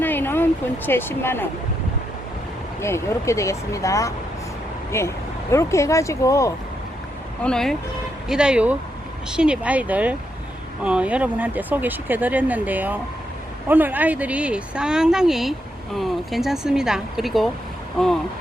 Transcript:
아이는 분채 10만원. 예, 요렇게 되겠습니다. 예, 요렇게 해가지고 오늘 이다육 신입 아이들 여러분한테 소개시켜 드렸는데요. 오늘 아이들이 상당히 괜찮습니다. 그리고